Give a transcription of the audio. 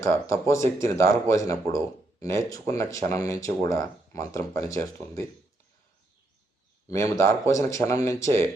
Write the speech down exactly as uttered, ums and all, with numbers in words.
తపోశక్తిని దారపోసినప్పుడు నేర్చుకున్న క్షణం నుంచి కూడా మంత్రం పనిచేస్తుంది. మేము దారపోసిన క్షణం నుంచే.